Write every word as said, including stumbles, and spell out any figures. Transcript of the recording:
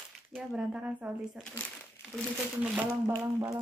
Ya berantakan soal dessert tuh. Jadi bisa cuma balang balang balang.